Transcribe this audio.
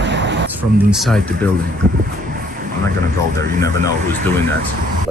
It's from inside the building. I'm not gonna go there, you never know who's doing that.